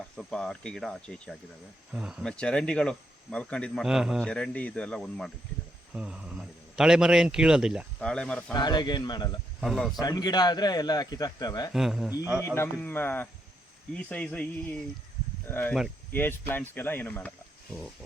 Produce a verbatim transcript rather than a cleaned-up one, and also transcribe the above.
ಸ್ವಲ್ಪ ಅಡಿಕೆ ಗಿಡ ಆಚೆ ಈಚೆ ಆಗಿದಾವೆ. ಹಾಂ. ಆಮೇಲೆ ಚರಂಡಿಗಳು ಮಲ್ಕೊಂಡು ಇದು ಮಾಡ್ತಾರೆ, ಚರಂಡಿ ಇದು ಎಲ್ಲ ಒಂದ್ ಮಾಡಿಟ್ಟಿದ್ದಾರೆ. ಹಾಂ ಹಾಂ ತಾಳೆ ಮರ ಏನು ಕೀಳೋದಿಲ್ಲ? ತಾಳೆ ಮರ ಸಣ್ಣ ತಾಳೆಗೆ ಏನ್ ಮಾಡಲ್ಲ. ಅಲ್ಲ. ಸಣ್ಣ ಗಿಡ ಆದ್ರೆ ಎಲ್ಲ ಕಿತ್ತಾಕ್ತವೆ. ಹಾಂ ಹಾಂ ಈ ನಮ್ಮ ಈ ಸೈಜ್, ಈ ಮರ. ಏಜ್ ಪ್ಲಾಂಟ್ಸ್ಗೆಲ್ಲ ಏನು ಮಾಡಲ್ಲ. ಓ.